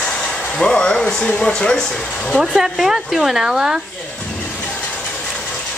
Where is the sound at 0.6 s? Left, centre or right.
Centre.